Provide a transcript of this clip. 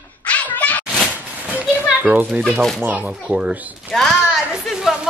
Girls need to help mom, of course. Ah, this is what